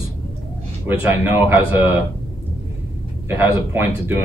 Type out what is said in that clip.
Which I know has a point to doing.